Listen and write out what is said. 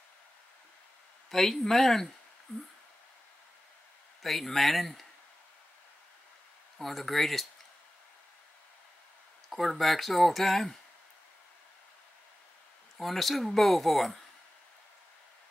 Peyton Manning. Peyton Manning, one of the greatest quarterbacks of all time, won the Super Bowl for him.